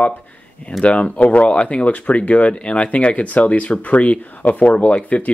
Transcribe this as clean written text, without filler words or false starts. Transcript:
And overall, I think it looks pretty good, and I think I could sell these for pretty affordable, like $50.